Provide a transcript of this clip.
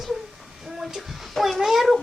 Ой, моя рука.